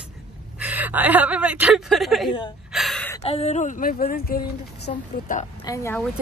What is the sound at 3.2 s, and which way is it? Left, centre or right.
Speech, centre.